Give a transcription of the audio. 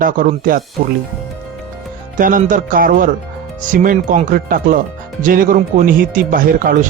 करून त्यात पुरली. त्यानंतर कारवर सिमेंट कॉन्क्रीट टाकलं, जेणेकरून कोणीही ती बाहेर काढू.